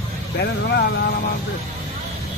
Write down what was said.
Balance না আমার।